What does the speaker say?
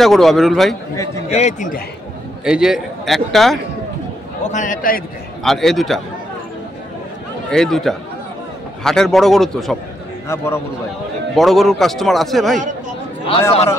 গরু আবিরুল ভাই? এই তিনটা। এই যে একটা, ওখানে একটা, এই দুটা। আর এই দুটা, এই দুইটা হাটের বড় গরু তো সব। হ্যাঁ, বড় গরু ভাই। বড় গরুর কাস্টমার আছে ভাই? ভাই, আমার।